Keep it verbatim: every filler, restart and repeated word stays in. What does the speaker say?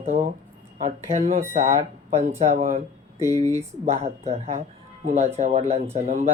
तो अठ्ठ्याण्णव साठ पंचावन्न तेवीस बहात्तर हा मुलाच्या वडिलांचा नंबर.